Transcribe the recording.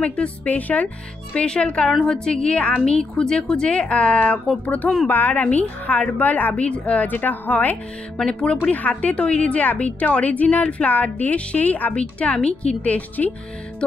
একটু special special কারণ হচ্ছে গিয়ে আমি খুঁজে খুঁজে প্রথমবার আমি হার্বাল আবির যেটা হয়, মানে পুরোপুরি হাতে তৈরি যে আবিরটা অরিজিনাল ফ্লাওয়ার দিয়ে, সেই আবিরটা আমি কিনতে এসেছি। তো।